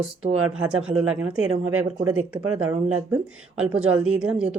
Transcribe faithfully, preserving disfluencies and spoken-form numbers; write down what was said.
পোস্ত আর ভাজা ভালো লাগে না, তো এরকমভাবে একবার করে দেখতে পারো, দারুণ লাগবে। অল্প জল দিয়ে দিলাম, যেহেতু।